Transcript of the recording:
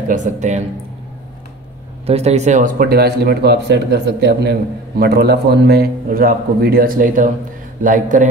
कर सकते हैं। तो इस तरीके से hotspot device limit को आप सेट कर सकते हैं अपने मोटोरोला फ़ोन में। और आपको वीडियो अच्छी लगी तो लाइक करें।